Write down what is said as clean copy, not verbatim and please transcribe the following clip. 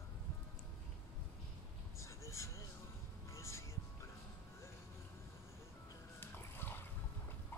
Ese deseo que siempre estará.